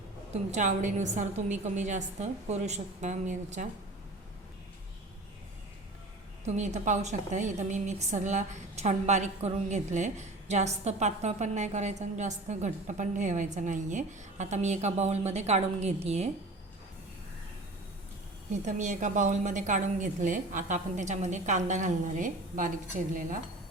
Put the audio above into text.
तुमच्या आवडीनुसार तुम्ही कमी जास्त करू शकता मिरच्या. तुम्ही इथं पाहू शकता, इथं मी मिक्सरला छान बारीक करून घेतले. जास्त पातळ पण नाही करायचं आणि जास्त घट्ट पण ठेवायचं नाही आहे. आता मी एका बाउलमध्ये काढून घेते आहे. इथं मी एका बाउलमध्ये काढून घेतले. आता आपण त्याच्यामध्ये कांदा घालणार आहे बारीक चिरलेला.